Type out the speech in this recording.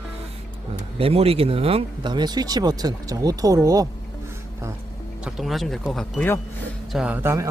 메모리 기능, 그 다음에 스위치 버튼, 자, 오토로 작동을 하시면 될 것 같고요. 자, 그 다음에.